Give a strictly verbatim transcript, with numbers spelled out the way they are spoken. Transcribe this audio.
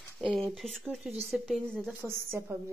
E, püskürtücü spreyinizle de fıs yapabilirsiniz.